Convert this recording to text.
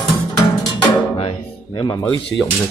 Đây, nếu mà mới sử dụng thì.